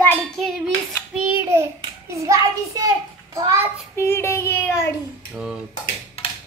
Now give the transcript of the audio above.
गाड़ी की भी स्पीड है, इस गाड़ी से बहुत स्पीड है ये गाड़ी। ओके।